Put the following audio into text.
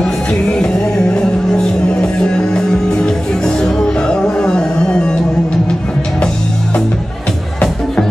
Feeling. Oh.